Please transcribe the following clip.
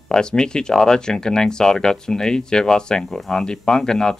Բայց մի քիչ առաջ ընկնենք զարգացումներից և ասենք, որ հանդիպման գնաց։